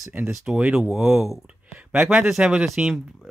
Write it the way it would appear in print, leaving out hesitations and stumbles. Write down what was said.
And destroy the world. Black Panther severs a scene.